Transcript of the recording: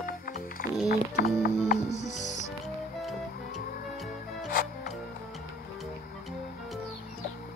Ready.